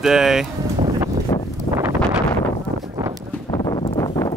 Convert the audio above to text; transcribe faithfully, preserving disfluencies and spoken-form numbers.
Day.